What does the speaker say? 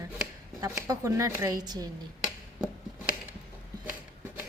తప్పకుండా ట్రై చేయండి.